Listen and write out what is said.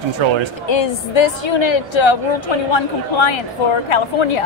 Controllers. Is this unit Rule 21 compliant for California?